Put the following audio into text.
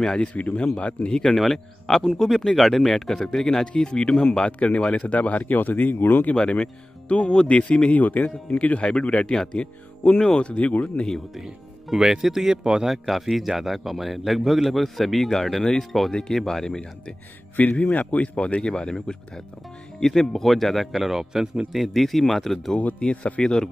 आज इस वीडियो में हम बात नहीं करने वाले, आप उनको भी अपने गार्डन में ऐड कर सकते हैं, लेकिन आज की इस वीडियो में हम बात करने वाले सदाबहार के औषधीय गुणों के बारे में। तो वो देसी में ही होते हैं, इनके जो हाइब्रिड वैरायटी आती हैं उनमें औषधीय गुण नहीं होते हैं। वैसे तो ये पौधा काफ़ी ज़्यादा कॉमन है, लगभग लगभग सभी गार्डनर इस पौधे के बारे में जानते हैं। फिर भी मैं आपको इस पौधे के बारे में कुछ बताता हूँ। इसमें बहुत ज़्यादा कलर ऑप्शंस मिलते हैं। देसी मात्र दो होती हैं, सफ़ेद और